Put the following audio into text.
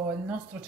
Il nostro